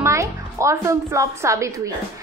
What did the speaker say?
कमाए और film flop साबित हुई।